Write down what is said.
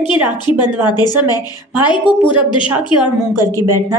की राखी बंधवाते समय भाई को पूरब दिशा की ओर मुंह करके बैठना।